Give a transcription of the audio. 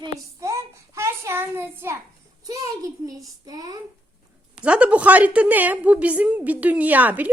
Gitmiştim. Her şeyi anlatacağım. Köye gitmiştim. Zaten bu harita ne? Bu bizim bir dünya, biliyor.